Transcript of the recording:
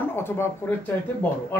অথবা 4-এর চাইতে বড়।